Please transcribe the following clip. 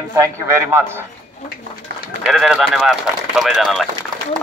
Thank you very much. धेरै धेरै धन्यवाद छ सबैजनालाई।